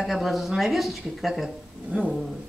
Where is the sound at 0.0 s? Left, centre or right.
Centre.